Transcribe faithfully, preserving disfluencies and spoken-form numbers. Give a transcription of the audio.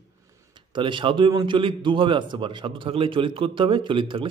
তাহলে সাধু এবং চলিত দুভাবে আসতে পারে, সাধু থাকলে চলিত করতে হবে, চলিত থাকলে।